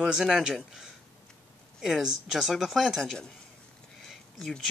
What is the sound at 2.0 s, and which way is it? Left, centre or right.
Speech, centre.